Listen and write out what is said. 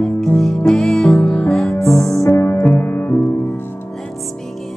And let's begin.